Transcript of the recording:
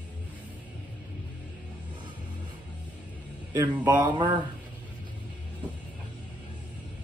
Embalmer.